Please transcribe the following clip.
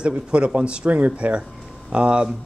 That we put up on string repair.